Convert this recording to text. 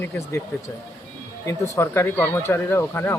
Case দেখতে চায়, কিন্তু সরকারি কর্মচারীরা ওখানে।